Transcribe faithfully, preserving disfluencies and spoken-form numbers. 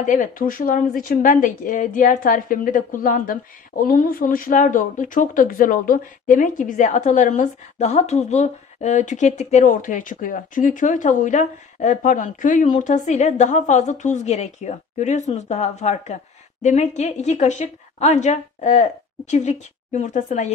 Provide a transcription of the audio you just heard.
Evet, turşularımız için ben de e, diğer tariflerimde de kullandım. Olumlu sonuçlar doğurdu. Çok da güzel oldu. Demek ki bize atalarımız daha tuzlu e, tükettikleri ortaya çıkıyor. Çünkü köy tavuğuyla, e, pardon köy yumurtası ile daha fazla tuz gerekiyor. Görüyorsunuz daha farkı. Demek ki iki kaşık anca e, çiftlik yumurtasına.